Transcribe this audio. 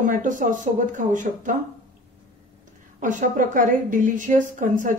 Tomato sauce सोबत खाऊ शकता. अशा प्रकारे डिलिशियस कणसाची.